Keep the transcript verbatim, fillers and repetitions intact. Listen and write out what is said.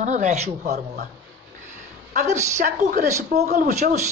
वनान ratio formula. अगर सेकुक reciprocal वुचो।